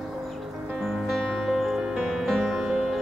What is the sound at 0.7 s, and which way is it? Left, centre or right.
Music, centre.